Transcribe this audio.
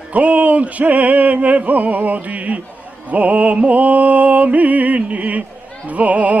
Конче ме води во момини двор.